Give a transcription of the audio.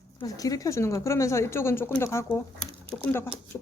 그래서 길을 펴주는 거야. 그러면서 이쪽은 조금 더 가고 조금 더 가.